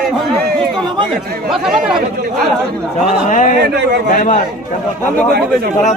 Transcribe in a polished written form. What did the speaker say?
বন্ধ করে।